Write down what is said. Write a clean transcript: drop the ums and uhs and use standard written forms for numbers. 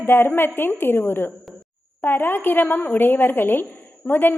தர்மத்தின் திருவுரு. பராக்கிரமம் உடையவர்களில் முதன்.